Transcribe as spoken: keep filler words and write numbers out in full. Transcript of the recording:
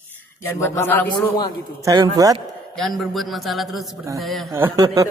Jangan buat masalah mulu. Semua gitu. Jangan buat? Jangan berbuat masalah terus seperti saya.